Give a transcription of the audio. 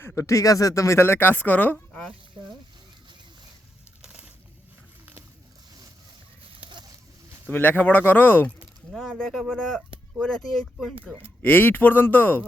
তো ঠিক আছে, তুমি তাহলে কাজ করো। আচ্ছা। তুমি লেখাপড়া করো? না, লেখাপড়া করেছি 8 পর্যন্ত। 8 পর্যন্ত?